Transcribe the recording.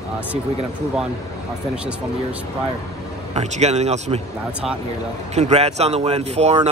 See if we can improve on our finishes from years prior. All right, you got anything else for me? No, it's hot in here, though. Congrats on the win, 4-0.